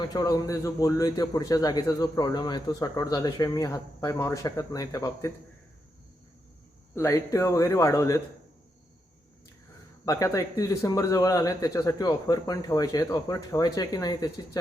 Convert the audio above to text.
मागच्या व्लॉगमध्ये जो बोललो आहे, त्या पुढच्या जागेचा जो प्रॉब्लेम आहे तो सॉर्ट आउट झाल्याशिवाय मी हातपाय मारू शकत नाही त्या बाबतीत. लाईट वगैरे वाढवलेत. बाकी आता 31 डिसेंबर जवळ आले, त्याच्यासाठी ऑफर पण ठेवायचे आहेत. ऑफर ठेवायचे आहे की नाही त्याची.